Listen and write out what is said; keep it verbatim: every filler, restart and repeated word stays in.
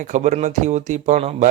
ખબર નથી હોતી, પણ.